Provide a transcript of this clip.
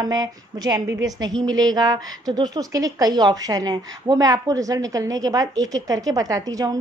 है, मुझे MBBS नहीं मिलेगा। तो दोस्तों उसके लिए कई ऑप्शन हैं, वो मैं आपको रिज़ल्ट निकलने के बाद एक एक करके बताती जाऊँगी।